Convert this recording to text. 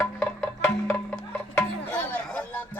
தேவருக்கெல்லாம்.